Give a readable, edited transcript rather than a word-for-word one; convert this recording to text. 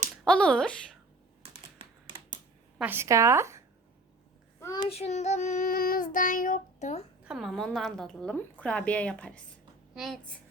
Olur. Başka? Ama şundanımızdan yoktu. Tamam, ondan da alalım. Kurabiye yaparız. Evet.